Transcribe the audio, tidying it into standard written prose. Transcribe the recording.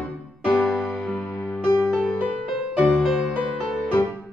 (no speech)